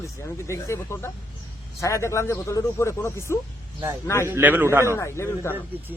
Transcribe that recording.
আমি কি দেখছি বোতলটা ছায়া দেখলাম যে বোতলের উপরে কোনো কিছু নাই, নাই, লেভেল উঠানো। নাই, লেভেল উঠানো।